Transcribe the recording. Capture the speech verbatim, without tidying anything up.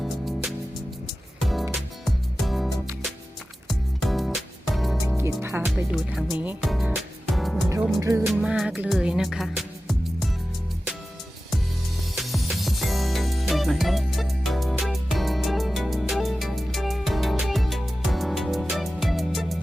พี่กิตพาไปดูทางนี้ มันร่มรื่นมากเลยนะคะ เห็นไหม